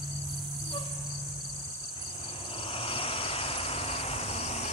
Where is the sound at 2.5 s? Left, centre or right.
Left.